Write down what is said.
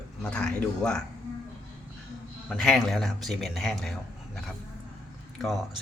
มาถ่ายให้ดูว่า มันแห้งแล้วนะครับซีเมนต์แห้งแล้วนะครับ ก็